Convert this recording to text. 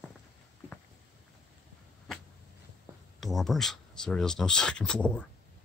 Dormers, there is no second floor.